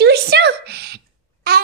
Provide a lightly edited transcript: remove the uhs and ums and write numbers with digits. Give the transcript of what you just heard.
Du så.